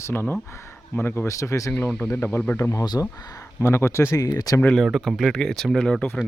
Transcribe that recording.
చూపిస్తున్నాను. మనకు వెస్ట్ ఫేసింగ్లో ఉంటుంది, double bedroom house. మనకు వచ్చేసి హెచ్ఎండి లేఅవుట్, కంప్లీట్గా HMD layout. Front.